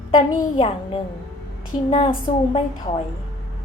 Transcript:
แต่มีอย่างหนึ่งที่น่าสู้ไม่ถอย